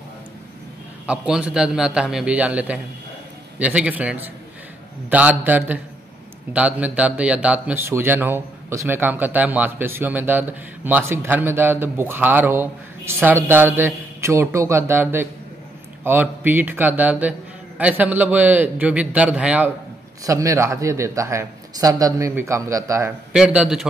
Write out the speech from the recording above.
अब कौन से दर्द में आता है हम ये भी जान लेते हैं। जैसे कि फ्रेंड्स, दांत दर्द, दांत में दर्द या दांत में सूजन हो उसमें काम करता है। मांसपेशियों में दर्द, मासिक धर्म में दर्द, बुखार हो, सर दर्द, चोटों का दर्द और पीठ का दर्द, ऐसा मतलब जो भी दर्द है सब में राहत ये देता है। सर दर्द में भी काम करता है, पेट दर्द।